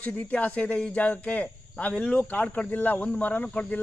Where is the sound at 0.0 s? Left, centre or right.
Left.